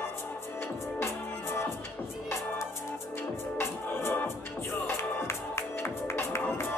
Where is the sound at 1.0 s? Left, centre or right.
Left.